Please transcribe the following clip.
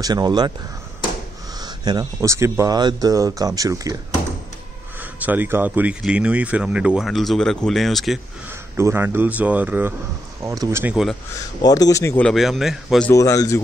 And all that, है ना। उसके बाद काम शुरू किया, सारी कार पूरी क्लीन हुई। फिर हमने डोर हैंडल्स वगैरह खोले हैं उसके, डोर हैंडल्स और तो कुछ नहीं खोला, और तो कुछ नहीं खोला भैया हमने, बस डोर हैंडल्स ही।